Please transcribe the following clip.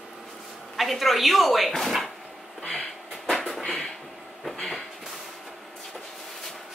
I can throw you away.